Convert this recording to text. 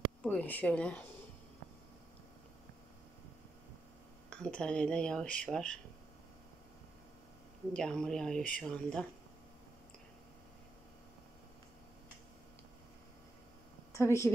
Bugün şöyle Antalya'da yağış var. Yağmur yağıyor şu anda. Tabii ki.